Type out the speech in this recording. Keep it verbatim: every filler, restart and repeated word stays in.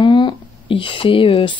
Il fait